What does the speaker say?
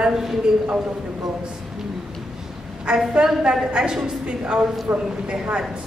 Thinking out of the box. I felt that I should speak out from the heart.